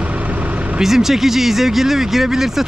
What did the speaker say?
Bizim çekici İzevgilli mi girebilirse.